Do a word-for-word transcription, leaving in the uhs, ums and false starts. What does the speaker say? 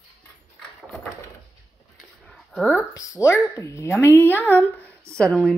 Herp, slurp, yummy, yum. Suddenly